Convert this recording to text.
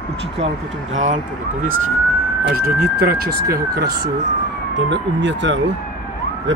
Utíkal potom dál podle pověstí až do nitra českého krasu, do Neumětel, kde